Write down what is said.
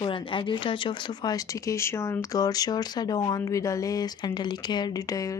For an added touch of sophistication, skirt shirts adorned with a lace and delicate details.